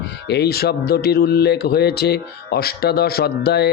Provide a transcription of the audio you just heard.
এই শব্দটির উল্লেখ হয়েছে অষ্টাদশ অধ্যায়ে।